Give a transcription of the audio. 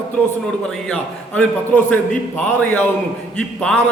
പത്രോസിനോട് പറയുക, അവൻ പത്രോസെ, നീ പാറയാവുന്നു, ഈ പാറ.